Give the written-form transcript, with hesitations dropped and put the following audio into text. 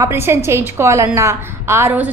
Operation చేయించుకోవాలన్నా ఆ రోజు.